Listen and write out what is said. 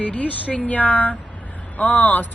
Рішення.